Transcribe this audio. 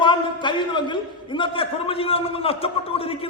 കഴിയുന്നുവെങ്കിൽ ഇന്നത്തെ കുടുംബജീവിതം നിങ്ങൾ നഷ്ടപ്പെട്ടുകൊണ്ടിരിക്കുന്ന.